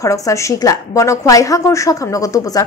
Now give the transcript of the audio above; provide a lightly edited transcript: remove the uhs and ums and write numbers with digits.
Khoroksa sikla bono Khowai Hangkor sakhamnogo tubujak.